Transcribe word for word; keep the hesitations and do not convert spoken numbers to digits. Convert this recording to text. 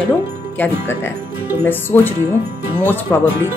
चलो क्या दिक्कत है। तो मैं सोच रही हूँ मोस्ट प्रोबेबली।